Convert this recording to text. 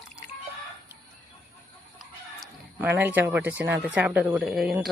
மணல் சாப்பிட்டுச்சுன்னா அதை சாப்பிட்டது கூட.